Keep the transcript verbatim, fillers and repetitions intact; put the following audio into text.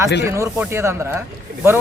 ಆಸ್ತಿ ನೂರು ಕೋಟಿ ಅದ ಅಂದ್ರೆ ಬರೋ.